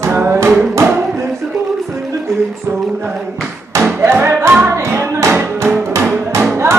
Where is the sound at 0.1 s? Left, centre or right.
Right.